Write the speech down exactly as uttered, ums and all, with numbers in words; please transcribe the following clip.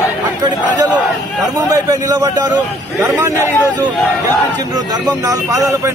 అక్కడి ప్రజలు ధర్మం వైపే నిలబడ్డారు. ధర్మాన్నే ఈ రోజు గెలిపించిండ్రు. ధర్మం నాలుగు పాదాలపై.